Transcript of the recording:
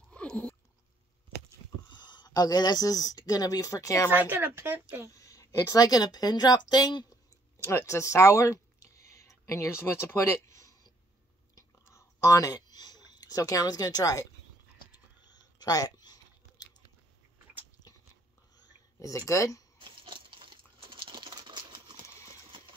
Okay, this is going to be for Cameron. It's like in a pin thing. It's like in a pin drop thing. It's a sour, and you're supposed to put it on it. So Cameron's going to try it. Try it. Is it good?